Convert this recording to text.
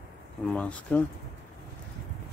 Маска.